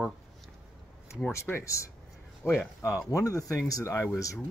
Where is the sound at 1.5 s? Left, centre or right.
Left.